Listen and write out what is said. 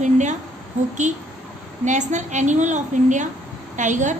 India hockey. National animal of India tiger.